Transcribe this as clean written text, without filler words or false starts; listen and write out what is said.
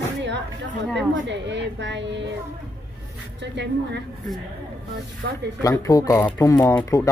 Pleev plhu kom plhu mos plhu.